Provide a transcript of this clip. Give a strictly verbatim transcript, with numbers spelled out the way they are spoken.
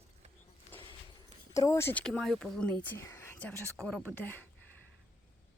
Трошечки маю полуниці. Ця вже скоро буде.